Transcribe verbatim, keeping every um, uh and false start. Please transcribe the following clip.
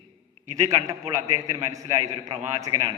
ഇത് കണ്ടപ്പോൾ അദ്ദേഹത്തിന് മനസ്സിലായി ഇതൊരു പ്രവാചകനാണ്.